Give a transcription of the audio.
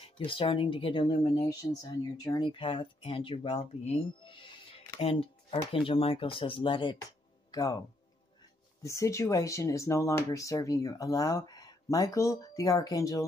You're starting to get illuminations on your journey path and your well-being. And Archangel Michael says, let it go. The situation is no longer serving you. Allow Michael the Archangel.